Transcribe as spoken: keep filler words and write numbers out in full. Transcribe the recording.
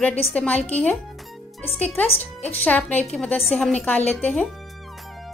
Bread इस्तेमाल की है। इसके क्रस्ट एक शार्प नाइफ की मदद से हम निकाल लेते हैं।